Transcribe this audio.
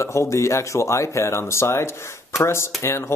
Hold the actual iPad on the sides, press and hold.